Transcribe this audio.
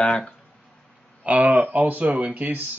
Back. Also, in case